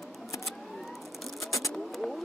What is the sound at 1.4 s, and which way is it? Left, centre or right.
Vehicle, left.